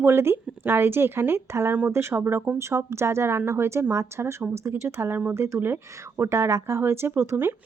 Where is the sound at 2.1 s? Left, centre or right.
Right.